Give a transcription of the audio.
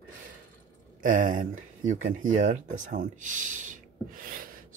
And you can hear the sound shh.